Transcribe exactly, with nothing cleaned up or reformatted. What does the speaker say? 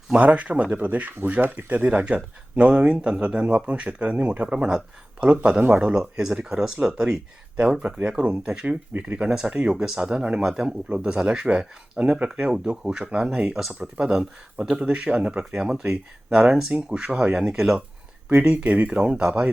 महाराष्ट्र, मध्य प्रदेश, गुजरात इत्यादी राज्यात नवनवीन तंत्रज्ञान वापरून शेतकऱ्यांनी मोठ्या प्रमाणात फलोत्पादन वाढवलं. हे जरी खरं असलं तरी त्यावर प्रक्रिया करून त्याची विक्री करण्यासाठी योग्य साधन आणि माध्यम उपलब्ध झाल्याशिवाय अन्न प्रक्रिया उद्योग होऊ शकणार नाही, असं प्रतिपादन मध्य प्रदेशचे अन्न प्रक्रिया मंत्री नारायण सिंग कुशवाहा यांनी केलं. P D K V ground, Dabha.